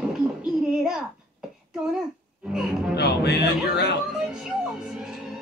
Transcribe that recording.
Eat it up. Gonna. Oh man, you're out. All my jewels.